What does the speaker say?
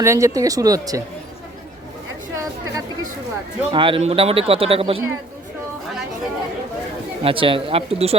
রেঞ্জের থেকে শুরু হচ্ছে? 100 টাকা থেকে শুরু আছে। আর মোটামুটি কত টাকা পর্যন্ত? 200, 250। আচ্ছা, আপ টু 200।